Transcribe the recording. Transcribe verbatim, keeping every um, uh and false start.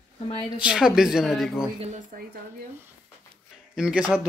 हमारी तो शॉपिंग भी छब्बीस जनवरी को। खराब हो गई, गलत साइज आ गया। इनके साथ।